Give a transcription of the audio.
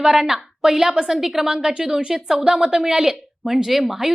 उमेदवारांना पहिल्या पसंती क्रमांकाची 214 मतं मिळाली आहेत. म्हणजे.